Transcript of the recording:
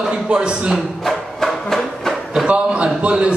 Lucky person to come and pull this.